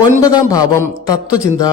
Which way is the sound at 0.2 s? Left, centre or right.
Centre.